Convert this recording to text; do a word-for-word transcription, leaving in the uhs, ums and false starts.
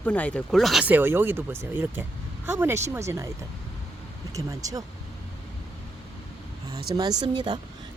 예쁜 아이들 골라가세요. 여기도 보세요. 이렇게 화분에 심어진 아이들 이렇게 많죠? 아주 많습니다.